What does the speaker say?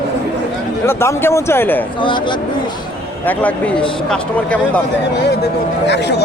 এটা দাম কেমন চাইলে? 1 লাখ 20। 1 লাখ 20। কাস্টমার কেমন দাম দেয়? 100।